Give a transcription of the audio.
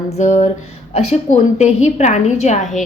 मांजर असे कोणतेही प्राणी जे आहे.